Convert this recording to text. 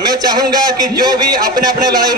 मैं चाहूंगा कि जो भी अपने अपने लड़ाई।